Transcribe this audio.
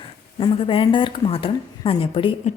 നമുക്ക് വേണ്ടവർക്ക് മാത്രം മഞ്ഞൾപ്പൊടി.